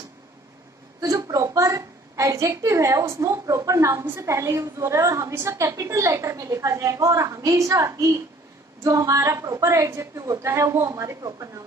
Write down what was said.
तो जो proper adjective है उसको प्रॉपर नाउन से पहले यूज हो रहा है और हमेशा कैपिटल लेटर में लिखा जाएगा, और हमेशा ही जो हमारा प्रॉपर एडजेक्टिव होता है वो हमारे प्रॉपर नाउन।